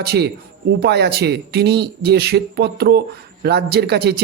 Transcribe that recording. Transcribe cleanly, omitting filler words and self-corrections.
আছে, উপায় আছে। তিনি যে শ্বেতপত্র রাজ্যের কাছে।